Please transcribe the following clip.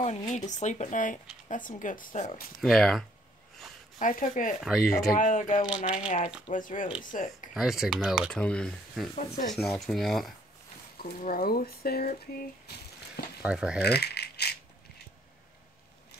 And you need to sleep at night. That's some good stuff. Yeah. I took it a while ago when I was really sick. I just take melatonin. It just knocks me out. Grow therapy? Probably for hair.